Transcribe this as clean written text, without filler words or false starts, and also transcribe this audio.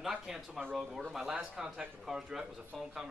Not cancel my rogue order. My last contact with CarsDirect was a phone conversation.